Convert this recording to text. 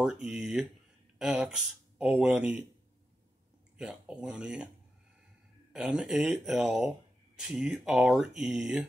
Yeah, O-N-E. Naltrexone.